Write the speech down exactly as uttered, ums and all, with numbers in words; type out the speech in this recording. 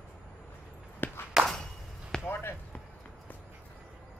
Shot है।